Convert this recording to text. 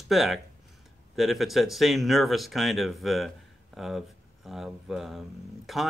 That if it's that same nervous kind of